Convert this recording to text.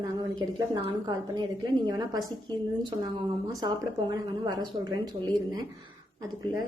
அவனுக்கு எடுக்கல. நானும் கால் பண்ண எடுக்கல. நீங்கள் வேணால் பசிக்குதுன்னு சொன்னாங்க அவங்க அம்மா, சாப்பிட போங்க, நான் வேணால் வர சொல்கிறேன்னு சொல்லியிருந்தேன். அதுக்குள்ளே.